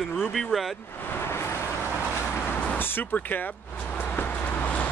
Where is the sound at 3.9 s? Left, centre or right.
Left.